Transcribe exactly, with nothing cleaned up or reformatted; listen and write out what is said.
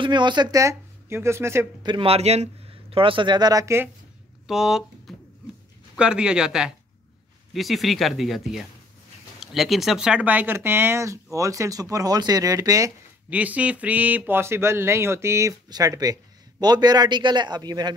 में हो सकता है, क्योंकि उसमें से फिर मार्जिन थोड़ा सा ज़्यादा रख के तो कर दिया जाता है, D C free कर दी जाती है। लेकिन सब सेट बाय करते हैं wholesale, super wholesale rate पे, D C free possible नहीं होती सेट पे। बहुत प्यारा आर्टिकल है। अब ये मेरे।